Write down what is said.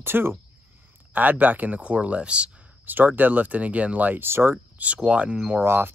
Two, add back in the core lifts. Start deadlifting again light. Start squatting more often.